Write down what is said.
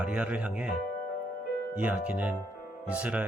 마리아를 향해 이 아기는 이스라엘.